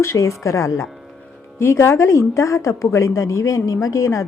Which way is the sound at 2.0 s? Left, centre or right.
Left.